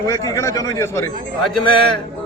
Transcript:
ہویا، کی کہنا چاہندے ہو جی اس بارے؟ اج میں